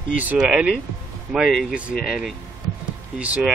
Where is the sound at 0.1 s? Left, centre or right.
Right.